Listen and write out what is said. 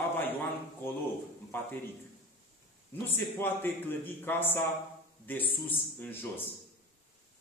Ava Ioan Colov, în Pateric. Nu se poate clădi casa de sus în jos.